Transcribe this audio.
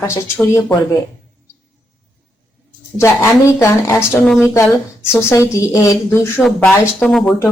আকাশে ছড়িয়ে পড়বে, যা American astronomical society এর 222তম বৈঠক।